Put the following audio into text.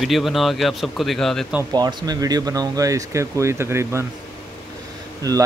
Video बना के आप सबको दिखा देता हूँ। पार्ट्स में वीडियो बनाऊंगा इसके कोई तकरीबन।